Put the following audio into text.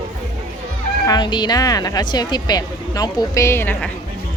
พังดีน่านะคะ เชือกที่ 8 น้องปูเป้นะคะ